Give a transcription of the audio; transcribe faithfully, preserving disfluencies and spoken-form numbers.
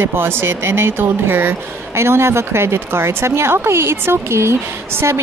Deposit. And I told her, I don't have a credit card. Sabi niya, okay, it's okay. Sabi